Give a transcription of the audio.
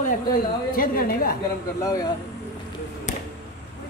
छेद करने का गरम कर लाओ यार।